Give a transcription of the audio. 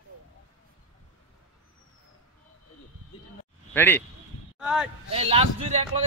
Ready. এই last দুই এক।